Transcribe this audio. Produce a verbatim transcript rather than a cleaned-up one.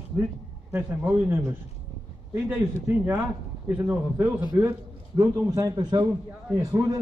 Lied met zijn mooie nummers. In deze tien jaar is er nogal veel gebeurd rondom zijn persoon in goede.